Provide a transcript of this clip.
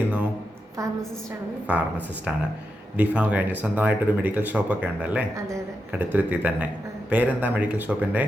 ഫാർമസിസ്റ്റാണ്. ഫാർമസിസ്റ്റാണ്. DPharm കഴിഞ്ഞ് സ്വന്തമായിട്ടൊരു medical ഷോപ്പൊക്കെ ഉണ്ടല്ലേ? അതെ അതെ. കടുത്തുരുത്തി തന്നെ. പേരെന്താ മെഡിക്കൽ ഷോപ്പിന്റെ?